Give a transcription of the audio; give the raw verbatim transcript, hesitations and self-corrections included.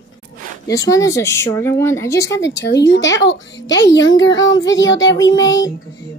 This one is a shorter one. I just got to tell you that oh, that younger um video that we made.